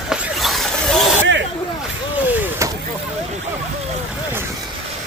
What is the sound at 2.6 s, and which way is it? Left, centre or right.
Vehicle, centre.